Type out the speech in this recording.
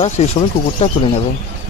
সেই সময় কুকুরটা তুলে নেবেন।